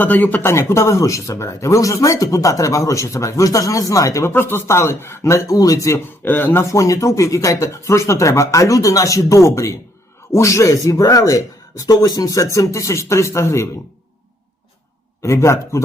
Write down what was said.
Задаю питання, куди ви гроші забираєте? Ви вже знаєте, куди треба гроші забирати? Ви ж навіть не знаєте. Ви просто стали на вулиці на фоні трупів і кажете, срочно треба. А люди наші добрі уже зібрали 187 тисяч 300 гривень. Ребят, куди?